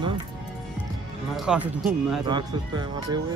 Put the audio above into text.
ना। मैं कहाँ से दूँ? मैं तो राक्षस तो है वहाँ पे।